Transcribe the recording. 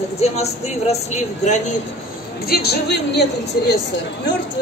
Где мосты вросли в гранит, где к живым нет интереса, к мертвым.